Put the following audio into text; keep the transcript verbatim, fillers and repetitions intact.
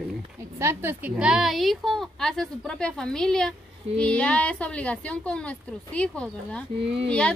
Exacto, es que cada hijo hace su propia familia. Sí. Y ya es obligación con nuestros hijos, ¿verdad? Sí. Y ya.